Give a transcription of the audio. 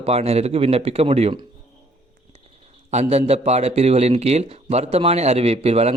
பாடநெறிக்கு விண்ணப்பிக்க முடியும். அந்தந்த பாடப்பிரிவுகளின் கீழ் வர்த்தமானி அறிவிப்பில்.